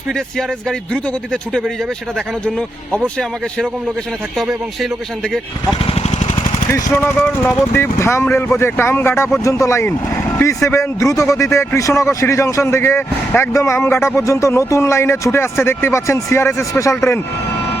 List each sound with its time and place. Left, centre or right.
1.3 s a man's voice: centre
4.4 s a man's voice: centre
6.9 s speech: left
7.6 s a man's voice: left